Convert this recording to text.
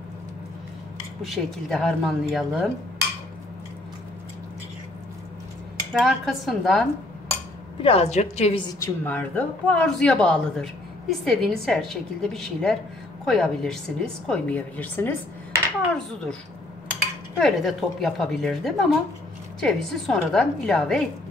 Bu şekilde harmanlayalım. Ve arkasından birazcık ceviz içim vardı. Bu arzuya bağlıdır. İstediğiniz her şekilde bir şeyler koyabilirsiniz, koymayabilirsiniz. Arzudur. Böyle de top yapabilirdim ama cevizi sonradan ilave